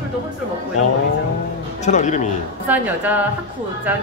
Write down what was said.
술도 혼술 먹고 이런 거 위주로. 채널 이름이 부산 여자 하쿠짱.